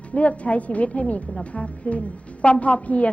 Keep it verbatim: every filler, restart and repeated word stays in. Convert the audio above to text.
เลือกใช้ชีวิตให้มีคุณภาพขึ้น ความพอเพียง